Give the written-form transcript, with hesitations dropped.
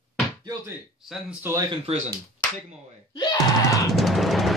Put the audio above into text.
Guilty. Sentenced to life in prison. Take him away. Yeah!